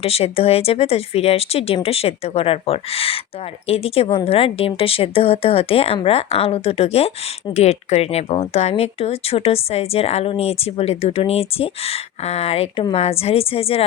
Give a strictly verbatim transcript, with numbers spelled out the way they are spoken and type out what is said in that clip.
সেদ্ধ হয়ে যাবে। তো ফিরে আসছি ডিমটা সেদ্ধ করার পর। তো আর এদিকে বন্ধুরা, ডিমটা সেদ্ধ হতে হতে আমরা আলু দুটোকে গ্রেট করে নেব। তো আমি একটু ছোট সাইজের আলু নিয়েছি বলে দুটো নিয়েছি, আর একটু মাঝারি সাইজের।